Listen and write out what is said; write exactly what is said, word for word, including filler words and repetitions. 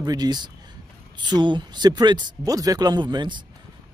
Bridges to separate both vehicular movements.